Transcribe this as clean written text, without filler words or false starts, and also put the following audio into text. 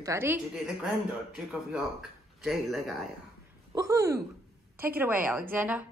Buddy. To do the Grand Old Duke of York, J. Legaia. Woohoo! Take it away, Alexander.